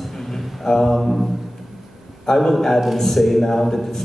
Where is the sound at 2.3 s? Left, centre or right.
Left.